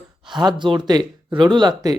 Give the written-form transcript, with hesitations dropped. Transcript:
हात जोडते, रडू लागते.